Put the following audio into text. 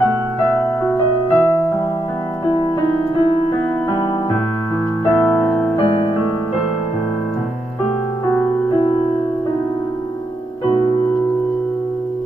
(no speech)